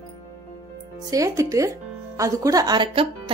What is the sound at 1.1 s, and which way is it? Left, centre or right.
Speech, centre.